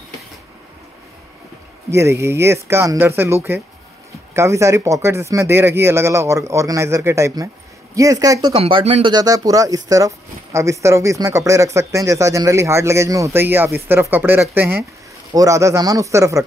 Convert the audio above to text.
ये देखिए, ये इसका अंदर से लुक है। काफ़ी सारी पॉकेट्स इसमें दे रखी है अलग अलग ऑर्गेनाइजर के टाइप में। ये इसका एक तो कंपार्टमेंट हो जाता है पूरा इस तरफ। आप इस तरफ भी इसमें कपड़े रख सकते हैं, जैसा generally hard luggage में होता ही है। आप इस तरफ कपड़े रखते हैं और आधा सामान उस तरफ रखते हैं।